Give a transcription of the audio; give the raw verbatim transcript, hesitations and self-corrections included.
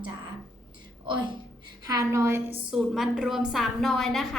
จ๋า โอ้ย ฮานอยสูตรมัดรวมสามนอยนะคะ